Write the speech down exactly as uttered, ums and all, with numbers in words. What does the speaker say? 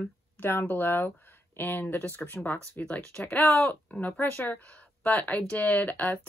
Down below in the description box if you'd like to check it out, no pressure. But I did a